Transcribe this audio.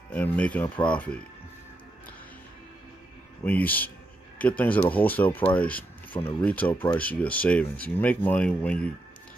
And making a profit. When you get things at a wholesale price from the retail price, you get savings. You make money when you